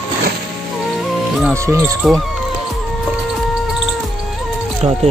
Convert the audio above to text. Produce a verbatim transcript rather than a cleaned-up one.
यहाँ से इसको उठाते।